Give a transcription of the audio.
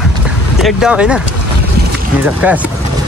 एकदम होइन झक्कास।